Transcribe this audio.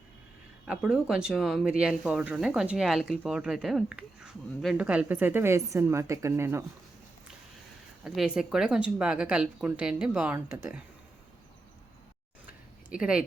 అప్పుడు కొంచెం మిరియాల పౌడర్, కొంచెం యాలకుల పౌడర్ అయితే రెండు కలిపేసి అయితే వేసాను అనమాట ఇక్కడ నేను. అది వేసాక కూడా కొంచెం బాగా కలుపుకుంటే అండి బాగుంటుంది. ఇక్కడ.